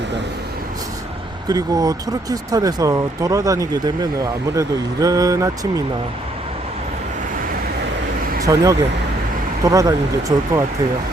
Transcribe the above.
그리고 투르키스탄에서 돌아다니게 되면 아무래도 이른 아침이나 저녁에 돌아다니는 게 좋을 것 같아요.